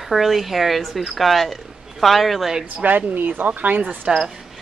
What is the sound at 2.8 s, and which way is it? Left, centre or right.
Speech, right.